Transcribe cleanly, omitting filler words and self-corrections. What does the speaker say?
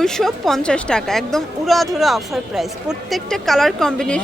250 টাকা, একদম উড়াধুরা offer price. প্রত্যেকটা কালার কম্বিনেশন।